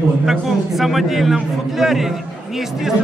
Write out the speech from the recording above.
В таком самодельном футляре неестественно.